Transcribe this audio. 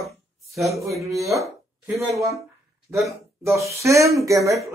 Cell will be a female one. Then the same gamete.